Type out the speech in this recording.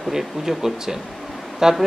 ঠাকুরের পুজো করছেন। তারপরে।